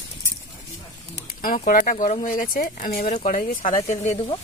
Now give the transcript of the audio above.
আমার কড়াটা গরম হয়ে গেছে, আমি এবারে কড়াইয়ে সাদা তেল দিয়ে দেবো।